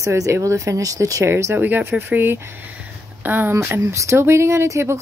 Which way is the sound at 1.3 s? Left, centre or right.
Right.